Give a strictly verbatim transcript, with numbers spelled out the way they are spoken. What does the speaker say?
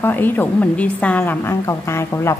Có ý rủ mình đi xa làm ăn cầu tài cầu lộc.